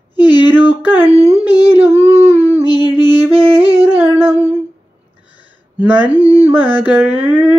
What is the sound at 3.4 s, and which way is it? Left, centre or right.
Yodeling, right.